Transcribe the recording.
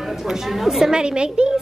Did somebody make these?